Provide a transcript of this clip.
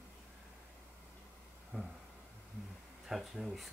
잘 지내고 있어?